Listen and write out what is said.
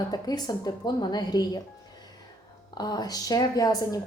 Такий синтепон мене гріє. А ще в'язані.